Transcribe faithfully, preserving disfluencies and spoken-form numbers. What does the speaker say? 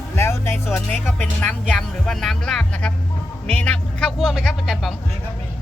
แล้วในส่วนนี้ก็เป็นน้ำยำหรือว่าน้ำลาบนะครับ มีน้ำข้าวคั่วไหมครับอาจารย์ป๋อง มีครับมี